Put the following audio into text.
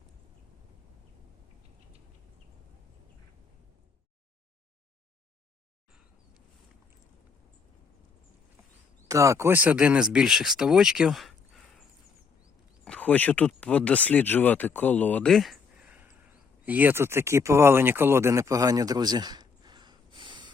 Так, ось один із більших ставочків. Хочу тут подосліджувати колоди. Є тут такі повалені колоди непогані, друзі.